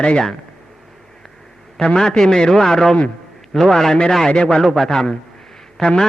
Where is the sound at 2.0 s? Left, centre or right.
Centre.